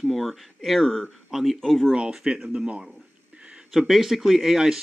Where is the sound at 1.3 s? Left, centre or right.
Centre.